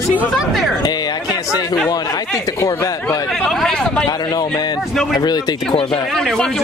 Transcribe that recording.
She was up there. Hey, I can't say who won. I think the Corvette, but I don't know, man. I really think the Corvette.